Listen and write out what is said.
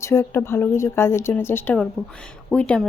একটা ভালো কিছু কাজের জন্য চেষ্টা করব, ওইটা আমরা।